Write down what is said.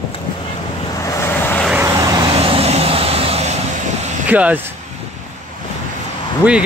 Because we